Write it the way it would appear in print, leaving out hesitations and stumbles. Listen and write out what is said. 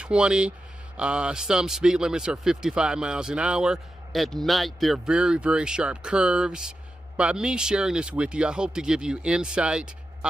20. Some speed limits are 55 miles an hour. At night, they're very, very sharp curves. By me sharing this with you, I hope to give you insight.